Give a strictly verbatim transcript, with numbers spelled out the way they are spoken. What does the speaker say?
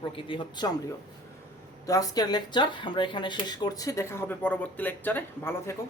প্রকৃতি হচ্ছে অম্লীয়। তো আজকের লেকচার আমরা এখানে শেষ করছি, দেখা হবে পরবর্তী লেকচারে। ভালো থেকো।